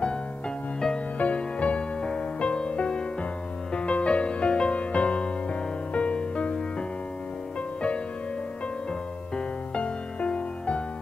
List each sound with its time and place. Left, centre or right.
1.1 s music: left
9.8 s music: left